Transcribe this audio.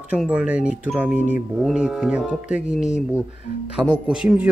딱정벌레니 귀뚜라미니 뭐니 그냥 껍데기니 뭐 다 먹고, 심지어.